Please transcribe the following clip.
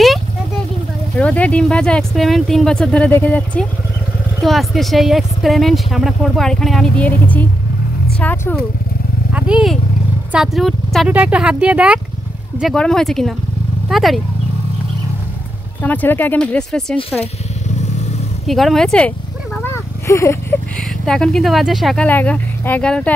রোদে ডিম ভাজা এক্সপেরিমেন্ট 3 বছর ধরে দেখে যাচ্ছি, তো আজকে সেই এক্সপেরিমেন্ট আমরা করবো। আর এখানে আমি দিয়ে রেখেছি চাটু। আদি চাটুটা একটু হাত দিয়ে দেখ যে গরম হয়েছে কিনা, তাড়াতাড়ি। তো আমার ছেলেকে আগে আমি dress fresh change করাই। কি গরম হয়েছে? তো এখন কিন্তু বাজে সকাল 11টা।